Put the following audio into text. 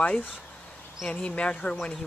Wife, and he met her when he